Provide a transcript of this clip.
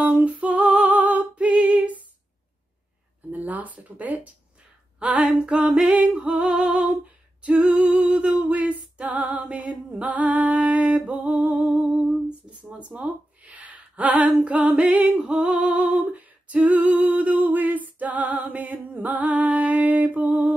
For peace. And the last little bit, I'm coming home to the wisdom in my bones. Listen once more. I'm coming home to the wisdom in my bones.